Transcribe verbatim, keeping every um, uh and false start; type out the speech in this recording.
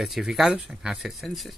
Especificados, Enhanced Senses.